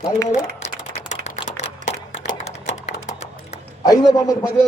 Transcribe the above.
10,000. ఐదో బహుమతి 10,000.